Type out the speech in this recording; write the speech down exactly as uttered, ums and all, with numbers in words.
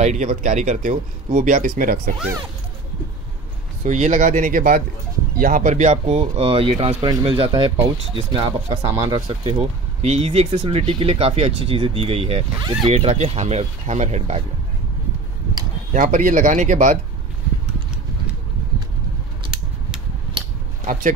Ride के वक्त carry करते हो तो वो भी आप इसमें रख सकते हो। सो, ये लगा देने के बाद यहाँ पर भी आपको ये ट्रांसपेरेंट मिल जाता है पाउच, जिसमें आप आपका सामान रख सकते हो। तो ये ईजी एक्सेसिबिलिटी के लिए काफ़ी अच्छी चीज़ें दी गई है ये विएट्रा के hammer hammer head bag में। यहाँ पर ये लगाने के बाद आप चेक।